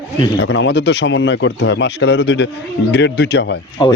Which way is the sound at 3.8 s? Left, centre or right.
Centre.